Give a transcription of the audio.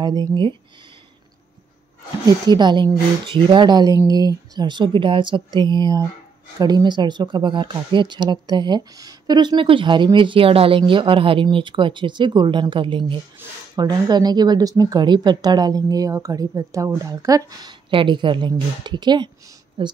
देंगे, मेथी डालेंगे, जीरा डालेंगे, सरसों भी डाल सकते हैं आप। कढ़ी में सरसों का बघार काफ़ी अच्छा लगता है। फिर उसमें कुछ हरी मिर्चियाँ डालेंगे और हरी मिर्च को अच्छे से गोल्डन कर लेंगे। गोल्डन करने के बाद उसमें कढ़ी पत्ता डालेंगे और कढ़ी पत्ता वो डालकर रेडी कर लेंगे, ठीक है।